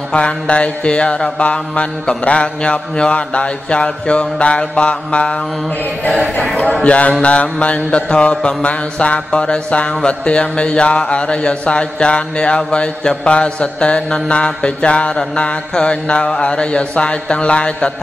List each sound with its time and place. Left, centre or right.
0.1 s mantra: left
6.6 s mantra: left